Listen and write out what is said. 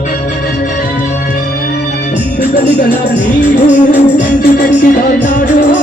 ಕಲಿಗಳ ಬೀಡು, ಬಂಡು ಕಟ್ಟಿದ ನಾಡು.